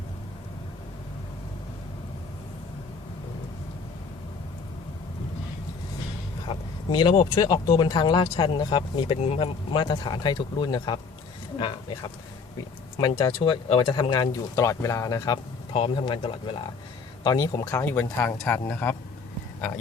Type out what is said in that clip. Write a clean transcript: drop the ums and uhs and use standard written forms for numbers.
ครับมีระบบช่วยออกตัวบนทางลาดชันนะครับ มีเป็นมาตรฐานให้ทุกรุ่นนะครับ นี่ครับ มันจะช่วยมันจะทำงานอยู่ตลอดเวลานะครับ พร้อมทำงานตลอดเวลา ตอนนี้ผมค้างอยู่บนทางชันนะครับ